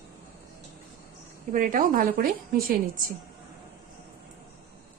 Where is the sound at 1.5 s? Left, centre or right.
Right.